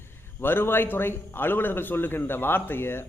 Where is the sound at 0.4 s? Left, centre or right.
Left.